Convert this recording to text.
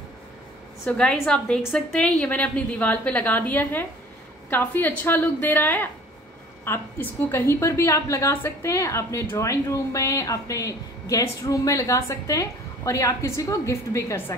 So guys, आप देख सकते हैं ये मैंने अपनी दीवार पे लगा दिया है, काफ़ी अच्छा लुक दे रहा है। आप इसको कहीं पर भी आप लगा सकते हैं, अपने ड्राइंग रूम में, अपने गेस्ट रूम में लगा सकते हैं और ये आप किसी को गिफ्ट भी कर सकते हैं।